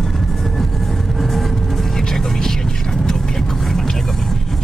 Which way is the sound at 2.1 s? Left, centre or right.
Centre.